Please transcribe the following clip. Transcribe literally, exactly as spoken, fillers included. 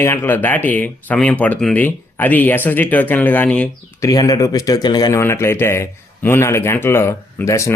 గంటలు దాటి సమయం పడుతుంది. అది ఎస్ఎస్డి టోకెన్లు కానీ, three hundred rupees టోకెన్లు కానీ ఉన్నట్లయితే మూడు నాలుగు గంటల్లో దర్శనం.